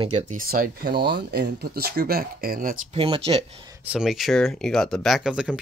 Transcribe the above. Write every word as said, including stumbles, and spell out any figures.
Get the side panel on and put the screw back, and that's pretty much it. So make sure you got the back of the computer.